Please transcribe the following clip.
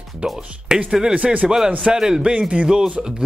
2. Este DLC se va a lanzar el 22